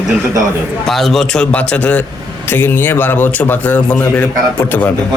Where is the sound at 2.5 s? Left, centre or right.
Left.